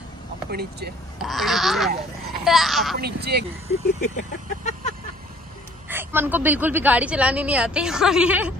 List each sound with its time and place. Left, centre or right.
0.5 s speech: right
1.2 s a woman's voice: centre
3.0 s speech: right
4.0 s vehicle: left
5.9 s a woman's voice: centre